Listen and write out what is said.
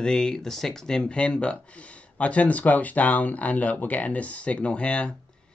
The 6 DIN pin, but I turn the squelch down and look, we're getting this signal here.